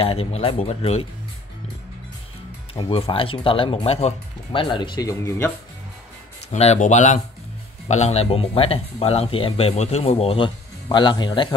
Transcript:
Dài thì mình lấy bộ mét rưỡi, còn vừa phải chúng ta lấy 1 mét thôi, 1 mét là được sử dụng nhiều nhất. Đây là bộ ba lăng, ba lăng này bộ 1 mét này, ba lăng thì em về mỗi thứ mỗi bộ thôi, ba lăng thì nó đắt hơn.